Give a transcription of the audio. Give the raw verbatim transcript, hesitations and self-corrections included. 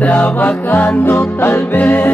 Trabajando tal vez.